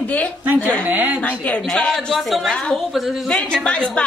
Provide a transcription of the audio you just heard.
Na internet. Na internet. A gente fala doação mais roupas, às vezes você quer Vende mais fazer.